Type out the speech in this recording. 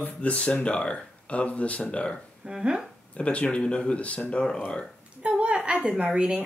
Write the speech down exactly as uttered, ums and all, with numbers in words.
The Sindar. Of the Sindar. Mm-hmm. I bet you don't even know who the Sindar are. You know what? I did my reading.